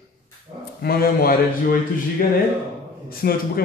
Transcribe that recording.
Uma memória de 8 GB nele. Esse notebook é